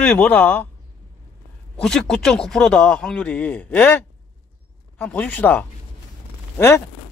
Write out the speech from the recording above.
확률이 뭐다? 99.9%다 확률이. 예? 한번 보십시다. 예?